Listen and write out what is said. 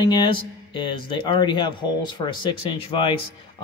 Thing is they already have holes for a 6-inch vise.